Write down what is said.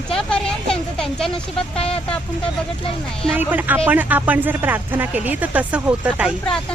त्यांच्यापर्यंत त्यांचं त्यांच्या नशिबात काय आता आपण काय बघितलेलं नाही. नाही, पण आपण जर प्रार्थना केली तर तसं होतं ताई. प्रार्थना.